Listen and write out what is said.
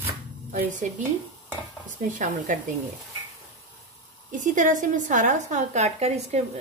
और इसे भी इसमें शामिल कर देंगे। इसी तरह से मैं सारा साग काट कर इसके।